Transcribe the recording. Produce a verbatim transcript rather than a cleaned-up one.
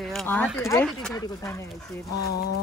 아들, 아, 그래? 아들이 데리고 다녀야지. 어.